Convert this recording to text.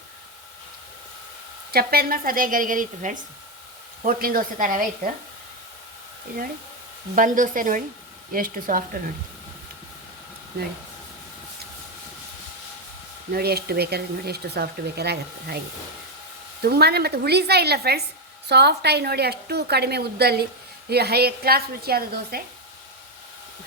ಚಪ್ಪೆ ಆದ್ಮೇಲೆ ಸರಿಯಾಗಿ ಗರಿ ಗರಿ ಇತ್ತು ಫ್ರೆಂಡ್ಸ್. ಹೋಟ್ಲಿನ ದೋಸೆ ಥರವೇ ಇತ್ತು. ಇದು ನೋಡಿ, ಬಂದ್ ದೋಸೆ ನೋಡಿ ಎಷ್ಟು ಸಾಫ್ಟು ನೋಡಿ. ನೋಡಿ ನೋಡಿ ಎಷ್ಟು ಬೇಕಾದ್ರೆ ನೋಡಿ, ಎಷ್ಟು ಸಾಫ್ಟ್ ಬೇಕಾದ್ರೆ ಆಗುತ್ತೆ ಹಾಗೆ. ತುಂಬಾ ಮತ್ತು ಹುಳಿ ಸಹ ಇಲ್ಲ ಫ್ರೆಂಡ್ಸ್, ಸಾಫ್ಟಾಗಿ ನೋಡಿ ಅಷ್ಟು ಕಡಿಮೆ ಉದ್ದಲ್ಲಿ ಹೈ ಕ್ಲಾಸ್ ರುಚಿಯಾದ ದೋಸೆ.